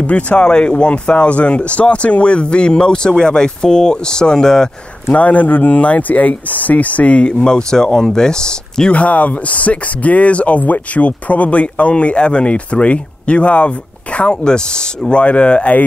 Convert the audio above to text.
Brutale 1000. Starting with the motor, we have a 4-cylinder 998cc motor on this. You have 6 gears, of which you will probably only ever need 3. You have countless rider